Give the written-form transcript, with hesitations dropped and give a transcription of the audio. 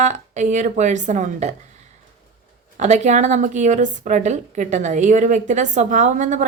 ഈ ഒരു പേഴ്സൺ ഉണ്ട്. അതൊക്കെയാണ് നമുക്ക് ഈ ഒരു സ്പ്രെഡിൽ കിട്ടുന്നത്. ഈ ഒരു വ്യക്തിയുടെ സ്വഭാവം എന്ന്.